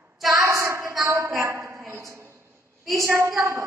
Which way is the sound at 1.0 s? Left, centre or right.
Right.